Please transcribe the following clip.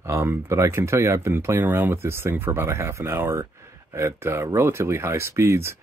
But I can tell you I've been playing around with this thing for about a half an hour at relatively high speeds.